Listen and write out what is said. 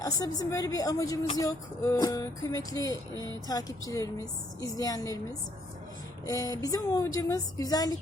Aslında bizim böyle bir amacımız yok. Kıymetli takipçilerimiz, izleyenlerimiz. Bizim amacımız güzellik.